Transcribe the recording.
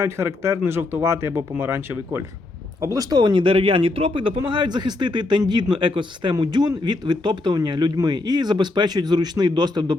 Характерний жовтуватий або помаранчевий колір. Облаштовані дерев'яні тропи допомагають захистити тендітну екосистему дюн від витоптування людьми і забезпечують зручний доступ до